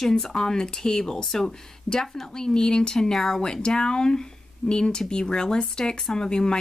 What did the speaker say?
On the table. So definitely needing to narrow it down, needing to be realistic. Some of you